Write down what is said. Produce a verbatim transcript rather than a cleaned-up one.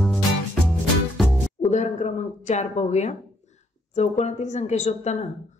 उदाहरण क्रमांक चार पाहूया. चौकोनातील संख्या शोधताना.